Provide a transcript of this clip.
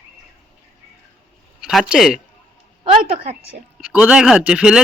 খাচ্ছে? ওই তো খাচ্ছে। কোথায় খাচ্ছে? ফেলে।